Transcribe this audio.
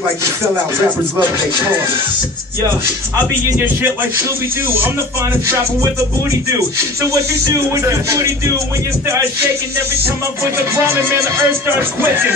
Like the sellout rappers love they car. Yeah, I be in your shit like Scooby-Doo. I'm the finest rapper with a booty do. So what you do, what your booty do when you start shaking? Every time my voice is rhyming, man, the earth starts quaking.